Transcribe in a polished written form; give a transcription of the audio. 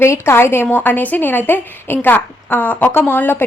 Wait కాయదేమో అనేసి నేనైతే ఇంకా ఒక మౌల్డ్లో.